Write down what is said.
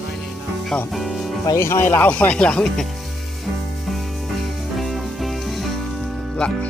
ครับ ไฟห้อยเหลา ห้อยเหลาเนี่ย ละ